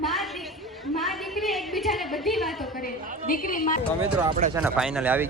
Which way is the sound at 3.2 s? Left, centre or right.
Left.